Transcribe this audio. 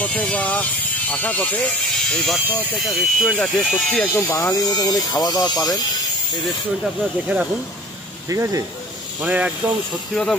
পথে বা আসার পথে এই বাদশাহতে একটা রেস্টুরেন্ট আছে, সত্যি একদম বাঙালির মতো মানে খাওয়া দাওয়া পাবেন। এই রেস্টুরেন্টটা আপনারা দেখে রাখুন, ঠিক আছে? মানে একদম সত্যি কথা।